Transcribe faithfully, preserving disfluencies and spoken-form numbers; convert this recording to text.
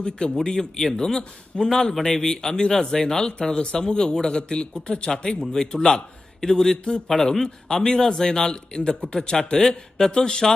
நிரூபிக்க முடியும் என்றும் முன்னாள் மனைவி அமீரா ஜைனால் தனது சமூக ஊடகத்தில் குற்றச்சாட்டை முன்வைத்துள்ளார். இதுகுறித்து பலரும் அமீரா ஜைனால் இந்த குற்றச்சாட்டு டத்தோ ஷா.